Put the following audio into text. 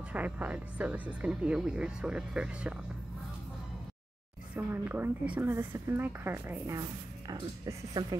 Tripod, so this is going to be a weird sort of thrift shop. So I'm going through some of the stuff in my cart right now. This is something